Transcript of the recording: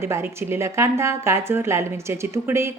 बारीक चिरलेला कांदा, गाजर, लाल मिरच्याचे तुकडे.